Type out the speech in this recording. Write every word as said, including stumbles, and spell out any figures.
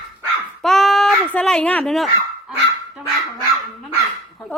ป้าผักสไลด์งามเลยเนาะ อันจะมาของว่าอันมัน